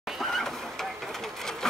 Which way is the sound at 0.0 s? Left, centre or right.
Centre.